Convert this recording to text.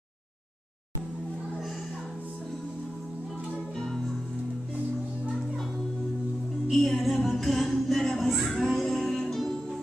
Iya.